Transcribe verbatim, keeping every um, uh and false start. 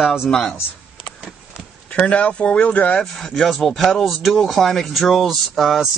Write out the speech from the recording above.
thousand miles. Turn dial four-wheel drive, adjustable pedals, dual climate controls, uh,